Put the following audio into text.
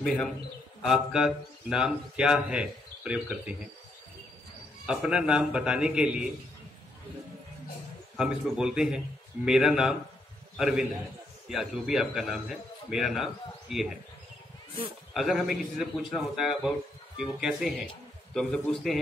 में हम आपका नाम क्या है प्रयोग करते हैं। अपना नाम बताने के लिए हम इसमें बोलते हैं मेरा नाम अरविंद है, या जो भी आपका नाम है, मेरा नाम ये है। अगर हमें किसी से पूछना होता है अबाउट कि वो कैसे हैं, तो हमसे पूछते हैं।